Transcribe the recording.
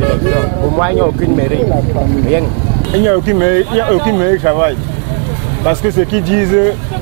Pour moi, il n'y a aucune mairie. Rien. Il n'y a aucune mairie, il n'y a aucune mairie qui travaille. Parce que ce qu'ils disent.